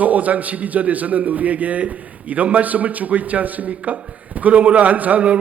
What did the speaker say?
5장 12절에서는 우리에게 이런 말씀을 주고 있지 않습니까? 그러므로 한 사람.